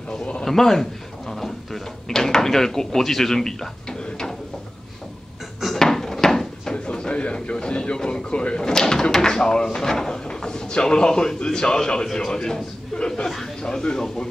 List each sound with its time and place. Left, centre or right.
0.5 s speech: centre
5.8 s a sound: centre
6.9 s a man's voice: left